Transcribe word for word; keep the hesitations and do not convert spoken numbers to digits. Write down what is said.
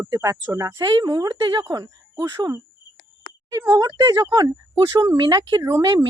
করতে পারছো না। সেই মুহূর্তে যখন কুসুম এই মুহূর্তে যখন কুসুম মীনাক্ষীর রুমে।